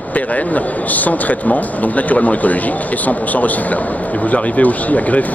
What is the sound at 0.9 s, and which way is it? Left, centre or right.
A man's voice, left.